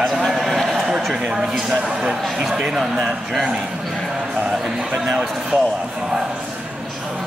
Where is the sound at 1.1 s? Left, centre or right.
Centre.